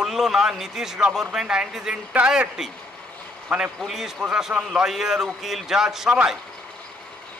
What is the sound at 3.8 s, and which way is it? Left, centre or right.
A man's voice, centre.